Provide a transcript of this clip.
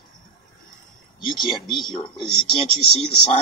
You can't be here. Can't you see the sign?